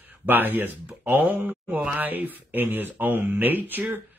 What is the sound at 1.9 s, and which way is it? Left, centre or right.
Speech, right.